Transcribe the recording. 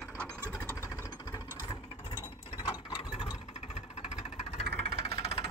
(no speech)